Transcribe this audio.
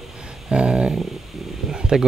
tego.